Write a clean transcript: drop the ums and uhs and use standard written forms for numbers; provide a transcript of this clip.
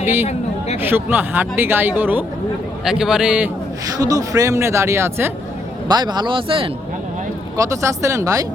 শুকনো হাড্ডি গাই গরু একেবারে শুধু ফ্রেম নিয়ে দাঁড়িয়ে আছে। ভাই ভালো আছেন? কত চাচ্ছিলেন ভাই?